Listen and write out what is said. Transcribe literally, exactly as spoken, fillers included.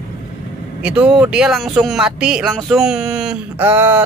Itu dia langsung mati, langsung uh,